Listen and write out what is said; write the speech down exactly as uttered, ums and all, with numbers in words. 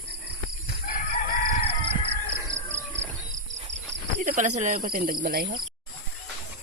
Dito pala sila nagpatindog balay ho.